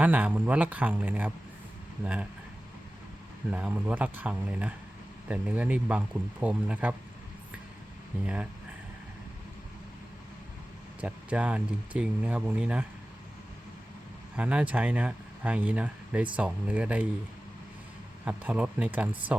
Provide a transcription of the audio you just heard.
หนาเหมือนวัดระฆังเลยนะครับ นะฮะ หนาเหมือนวัดระฆังเลยนะ แต่เนื้อนี่บางขุนพรหมนะครับ นี่ฮะ จัดจ้านจริงๆนะครับตรงนี้นะ หาน่าใช้นะพาอย่างนี้นะได้สองเนื้อได้ อรรถรสในการส่